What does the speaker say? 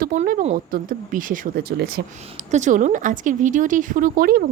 এবং অত্যন্ত বিশেষ হতে চলেছে। তো চলুন আজকের ভিডিওটি শুরু করি এবং